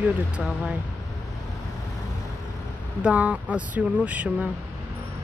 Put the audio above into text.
Lieux de travail, sur nos chemins.